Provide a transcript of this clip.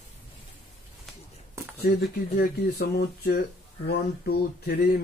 सिद्ध कीजिए कि समुच्चय 1 2 3।